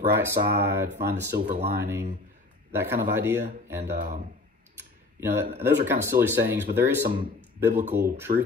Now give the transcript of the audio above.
Bright side, find the silver lining, that kind of idea. And, you know, those are kind of silly sayings, but there is some biblical truth.